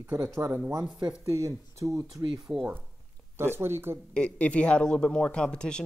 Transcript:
He could have tried in 150 and 2, 3, 4. That's what he could. If he had a little bit more competition.